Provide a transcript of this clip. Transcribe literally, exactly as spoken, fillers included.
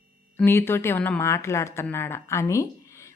నీతోటి ఏమన్నా మాట్లాడుతున్నాడా అని.